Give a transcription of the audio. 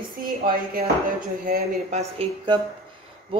इसी ऑयल के अंदर जो है मेरे पास 1 कप।